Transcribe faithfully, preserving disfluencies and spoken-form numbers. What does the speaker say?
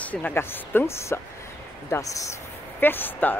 Na gastança das festas.